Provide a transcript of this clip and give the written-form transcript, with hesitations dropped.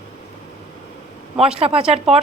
মশলা ভাজার পর।